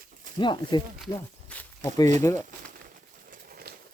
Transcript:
Ngă sih, ya. Kopi dulu.